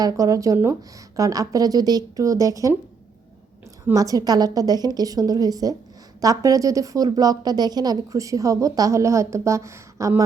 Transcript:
করার জন্য, কারণ আপনারা যদি একটু দেখেন মাছের কালারটা দেখেন কি সুন্দর হয়েছে। তো আপনারা যদি ফুল ব্লগটা দেখেন আমি খুশি হব, তাহলে হয়তো বা আমার।